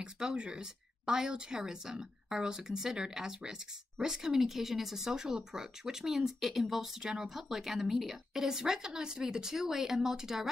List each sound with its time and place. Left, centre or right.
0.0 s speech: right